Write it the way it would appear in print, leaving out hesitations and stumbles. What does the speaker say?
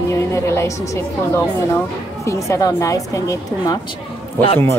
You're in a relationship for long, things that are nice can get too much. What too much?